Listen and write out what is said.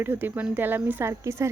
होती, पण त्याला मी सारखी सारखी.